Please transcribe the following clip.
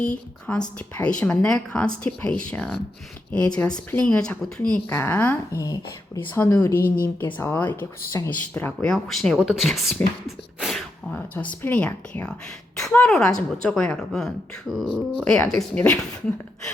Constipation 맞나요? Constipation. 예, 제가 스펠링을 자꾸 틀리니까 예, 우리 선우리님께서 이렇게 수정해 주시더라고요. 혹시나 이것도 틀렸으면 저 스펠링 약해요. Tomorrow를 아직 못 적어요, 여러분. To, 예, 안 적습니다, 여러분.